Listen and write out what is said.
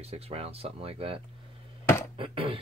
Rounds, something like that.